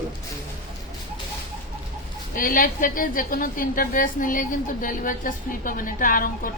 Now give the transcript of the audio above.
এই লাইভ থেকে যে কোনো তিনটা ড্রেস নিলে কিন্তু delivery charge free পাবেন। এটা আড়ং।